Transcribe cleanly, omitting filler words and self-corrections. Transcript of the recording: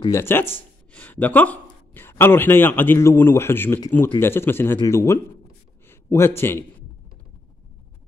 المثلثات، d'accord. Alors حنايا غادي نلونوا واحد جوج مثلثات، مثلا هذا الأول وهذا الثاني.